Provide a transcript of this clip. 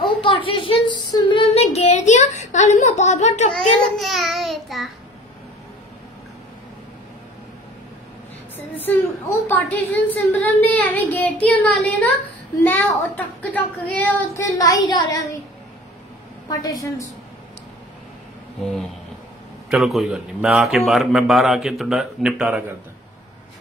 اوہ پارٹیشن سمرن نے گیر دیا، نالے میں بار بار چک کے اوہ پارٹیشن سمرن نے ایویں گیرتی، نالے نا میں اوہ چک چک کے اوتھے لائی جا رہیا سی پارٹیشنز۔ چلو کوئی گل نہیں، میں باہر آ کے تہاڈا نپٹارا کردا۔